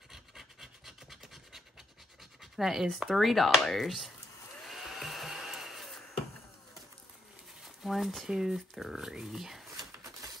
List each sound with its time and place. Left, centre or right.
0.1 s rub: centre
2.4 s speech: centre
4.6 s a sound: centre
7.6 s speech: centre
8.3 s speech: centre